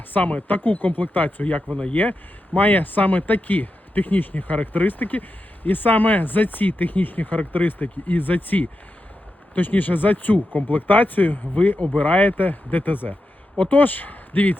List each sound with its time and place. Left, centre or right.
0.1 s speech: left
2.6 s speech: left